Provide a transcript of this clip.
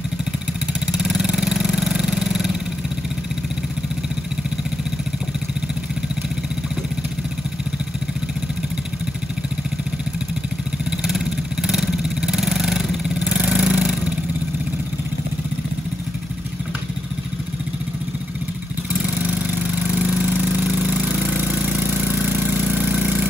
(no speech)